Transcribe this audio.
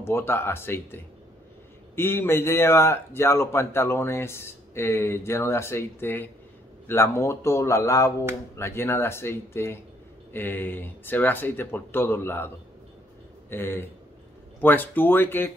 Bota aceite. Y me lleva ya los pantalones llenos de aceite. La moto la lavo, la llena de aceite. Se ve aceite por todos lados. Pues tuve que